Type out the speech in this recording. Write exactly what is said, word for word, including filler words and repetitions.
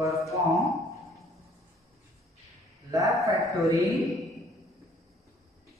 Perform lab factoring.